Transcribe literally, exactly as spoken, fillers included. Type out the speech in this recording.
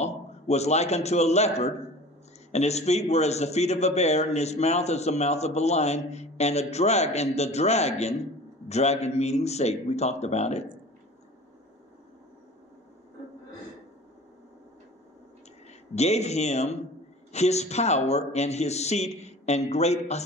Was like unto a leopard, and his feet were as the feet of a bear, and his mouth as the mouth of a lion, and a dragon, and the dragon, dragon meaning Satan, we talked about it, gave him his power and his seat and great